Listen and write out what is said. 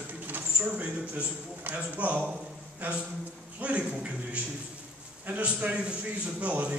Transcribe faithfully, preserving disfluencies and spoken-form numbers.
To survey the physical as well as the political conditions and to study the feasibility.